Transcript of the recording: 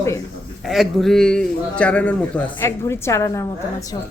এক ভরি 4 আনার মতো আছে। এক ভরি 4 আনার মতন আছে।